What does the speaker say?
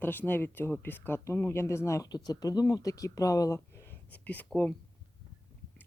Страшне від цього піска. Тому я не знаю, хто це придумав такі правила з піском.